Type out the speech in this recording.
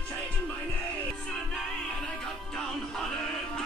Changing my name, and I got downhearted.